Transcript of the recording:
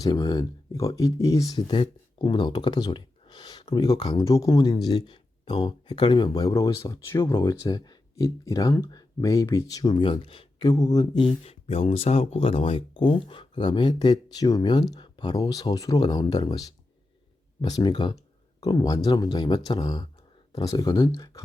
쌤은 이거 it is that 구문하고 똑같은 소리. 그럼 이거 강조 구문인지 헷갈리면 뭐 해보라고 했어? 지워보라고 했지. it이랑 may be 지우면 결국은 이 명사구가 나와 있고 그 다음에 that 지우면 바로 서술어가 나온다는 것이 맞습니까? 그럼 완전한 문장이 맞잖아. 따라서 이거는.